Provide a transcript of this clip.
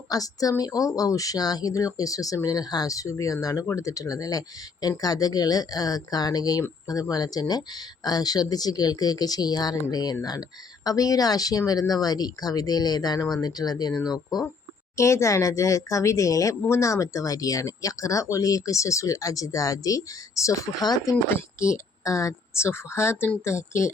അസ്തമി ഓ ഔഷാഹിദുൽ ഖിസസ് മിനൽ ഹാസൂബി എന്നാണ് കൊടുത്തിട്ടുള്ളത് അല്ലേ? ഞാൻ കഥകൾ കാണുകയും അതുപോലെ തന്നെ ശ്രദ്ധിച്ച് കേൾക്കുകയൊക്കെ ചെയ്യാറുണ്ട് എന്നാണ്. അപ്പോൾ ഈ ഒരു ആശയം വരുന്ന വരി കവിതയിൽ ഏതാണ് വന്നിട്ടുള്ളത് എന്ന് നോക്കൂ. ഏതാണത്? കവിതയിലെ മൂന്നാമത്തെ വരിയാണ്. യഖ്റ ഉലി ഖിസസുൽ അജ്ദാദി സുഫുഹാത്തുൻ തഹ്കിൽ.